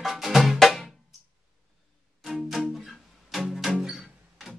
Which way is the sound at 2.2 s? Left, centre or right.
Centre.